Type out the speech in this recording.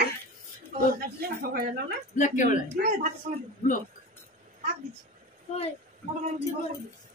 Black camera. Block.